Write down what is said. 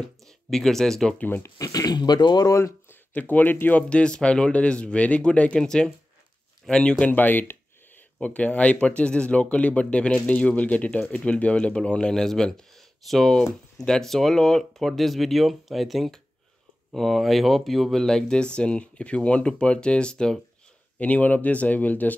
bigger size document. But overall, the quality of this file holder is very good, I can say, and you can buy it. Okay, I purchased this locally, but definitely you will get it. It will be available online as well. So that's all for this video, I think. I hope you will like this, and if you want to purchase the any one of this, I will just